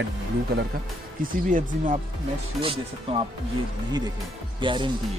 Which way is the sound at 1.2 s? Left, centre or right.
Right.